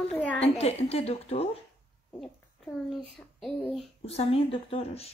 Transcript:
انت دكتور؟ دكتور نسائية. وسمير دكتور.